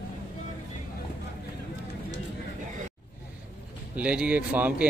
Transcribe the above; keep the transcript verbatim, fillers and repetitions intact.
ले जी, एक फार्म के।